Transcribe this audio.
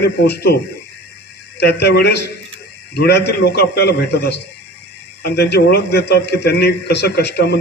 पोचतो त्या त्यावेळेस धुळ्यातील लोक आपल्याला भेटत असतात आणि त्यांची ओळख देतात की त्यांनी कसं कष्टामध्ये.